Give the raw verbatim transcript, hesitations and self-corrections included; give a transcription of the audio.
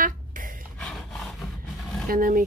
And then we